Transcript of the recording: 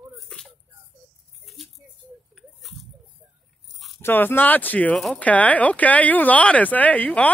So it's not you. Okay, okay, you was honest. Hey, you honest.